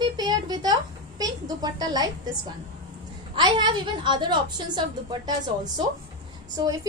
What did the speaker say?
Be paired with a pink dupatta like this one. I have even other options of dupattas also. So if